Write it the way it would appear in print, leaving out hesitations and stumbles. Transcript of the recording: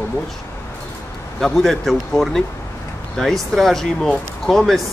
Pomoć, da budete uporni, da istražimo kome.